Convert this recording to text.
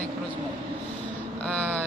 Розмов.